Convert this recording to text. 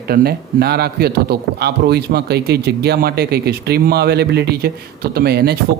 ને ના રાખવી અથવા તો આ પ્રોવિન્સમાં કઈ કઈ જગ્યા માટે કઈ કઈ સ્ટ્રીમમાં અવેલેબિલિટી છે, તો તમે એનએચ.